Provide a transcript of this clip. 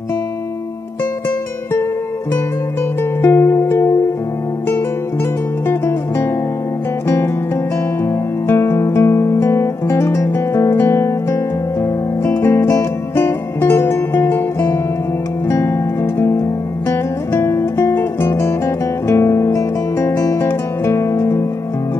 (no speech)